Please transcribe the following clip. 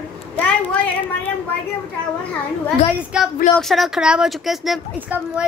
Guys इसका blog सारा खराब हो चुका है, इसने इसका मोबाइल।